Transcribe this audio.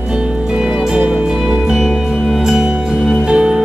(no speech)